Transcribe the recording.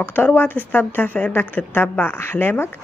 أكتر، وهتستمتع في انك تتبع أحلامك.